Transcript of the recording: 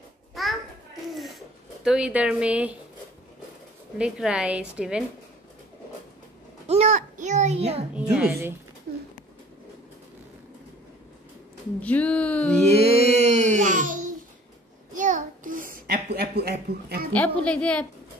तो इधर में लिख रहा है स्टीवन। No, yo, yo. यहाँ अरे। जूस। ये। Apple, apple, apple, apple. Apple लेख्दै।